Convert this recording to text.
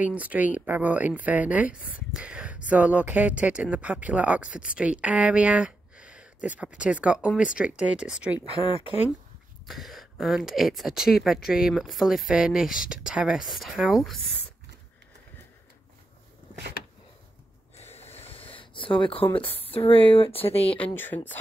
Queen Street, Barrow in Furness. So located in the popular Oxford Street area, this property has got unrestricted street parking and it's a two-bedroom, fully furnished terraced house. So we come through to the entrance